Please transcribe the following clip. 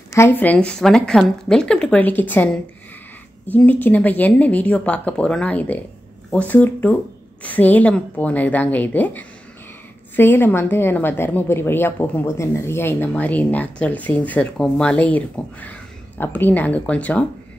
Hi friends, வணக்கம். Welcome to Kuzhali kitchen. இன்றைக்கி நம்ம என்ன வீடியோ பார்க்க போகிறோன்னா, இது ஒசூர் டு சேலம் போனது தாங்க. இது சேலம் வந்து நம்ம தருமபுரி வழியாக போகும்போது நிறையா இந்த மாதிரி நேச்சுரல் சீன்ஸ் இருக்கும், மலை இருக்கும். அப்படி நாங்கள் கொஞ்சம்